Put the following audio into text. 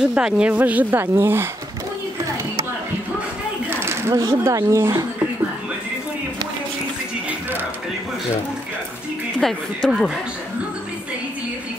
Ожидание, в ожидании. В ожидании. Дай в трубу.